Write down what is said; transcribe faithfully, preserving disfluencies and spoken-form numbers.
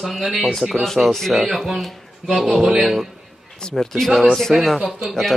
Он сокрушался о смерти своего сына, а.